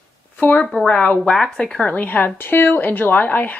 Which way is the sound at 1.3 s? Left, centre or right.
Centre.